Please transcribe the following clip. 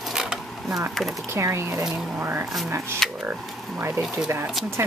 not going to be carrying it anymore. I'm not sure why they do that. Sometimes.